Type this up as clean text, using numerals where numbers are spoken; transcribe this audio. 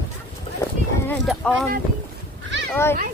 And, oy.